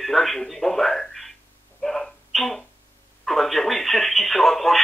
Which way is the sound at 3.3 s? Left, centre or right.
Centre.